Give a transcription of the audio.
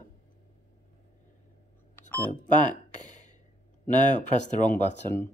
Let's go back. No, press the wrong button.